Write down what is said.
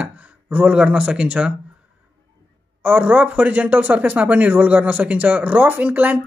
Role गर्न सकिन्छ। Rough horizontal सर्फेसमा पनि रोल गर्न सकिन्छ। Rough inclined.